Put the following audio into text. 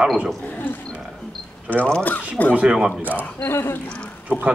잘 오셨고. 네. 저 영화가 15세 영화입니다. 조카.